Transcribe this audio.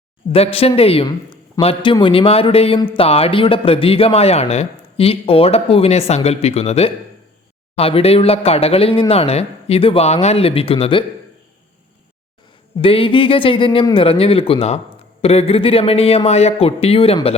ദക്ഷന്റെയും മറ്റു മുനിമാരുടെയും താടിയുടെ പ്രതീകമായാണ് ഈ ഓടപ്പൂവിനെ സങ്കല്പിക്കുന്നത്. അവിടെയുള്ള കടകളിൽ നിന്നാണ് ഇത് വാങ്ങാൻ ലഭിക്കുന്നത്. ദൈവിക ചൈതന്യം നിറഞ്ഞു നിൽക്കുന്ന പ്രകൃതി രമണീയമായ കൊട്ടിയൂരമ്പലം.